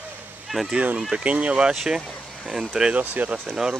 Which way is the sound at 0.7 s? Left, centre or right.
Right.